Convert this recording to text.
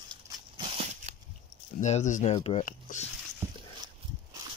No, there's no bricks.